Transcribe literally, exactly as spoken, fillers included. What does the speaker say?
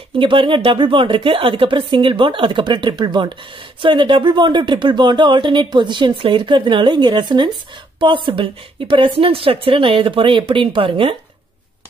இங்க பாருங்க, double bond இருக்கு, அதுக்கப்புறம் சிங்கிள் பாண்ட், அதுக்கப்புறம் triple bond. So இந்த டபுள் பாண்டும் ட்ரிபிள் பாண்டும் ஆல்டர்னேட் பொசிஷன்ஸ்ல இருக்கிறதுனால இங்க ரெசனன்ஸ் பாசிபிள். இப்போ ரெசனன்ஸ் ஸ்ட்ரக்சரை நான் எழுத போறேன், எப்படின்னு பாருங்க.